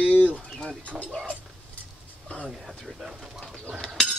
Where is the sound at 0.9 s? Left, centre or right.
Right.